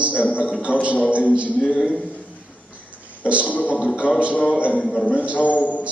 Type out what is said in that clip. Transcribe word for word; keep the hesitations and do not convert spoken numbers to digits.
And Agricultural Engineering, a School of Agricultural and Environmental.